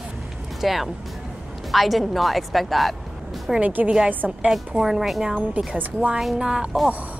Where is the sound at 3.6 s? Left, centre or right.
Right.